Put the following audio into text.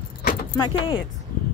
My kids.